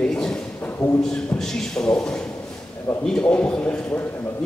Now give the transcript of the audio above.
Weet hoe het precies verloopt en wat niet opengelegd wordt en wat niet.